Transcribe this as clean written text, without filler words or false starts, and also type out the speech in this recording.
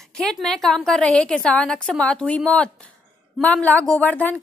खेत में काम कर रहे किसान अकस्मात हुई मौत। मामला गोवर्धन।